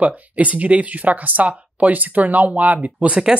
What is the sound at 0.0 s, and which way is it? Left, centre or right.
Speech, right.